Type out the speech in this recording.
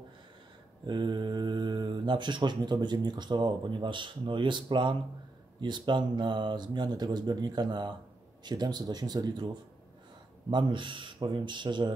Na przyszłość mnie to będzie mnie kosztowało, ponieważ no jest plan na zmianę tego zbiornika na 700-800 litrów. Mam już, powiem szczerze,